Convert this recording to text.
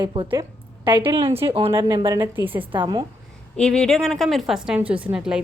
అయిపోతే టైటిల్ నుంచి owner number అనేది తీసేస్తాము. ఈ వీడియో కనుక మీరు ఫస్ట్ టైం చూసినట్లయితే.